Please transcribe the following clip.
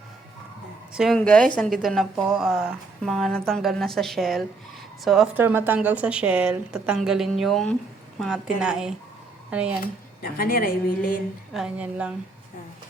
So yun guys, andito na po, mga natanggal na sa shell. So after matanggal sa shell, tatanggalin yung mga tinae. Ano yan? Na kanira iwilin. Ayan lang. Ah.